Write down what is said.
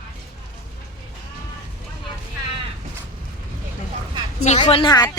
มีคนหา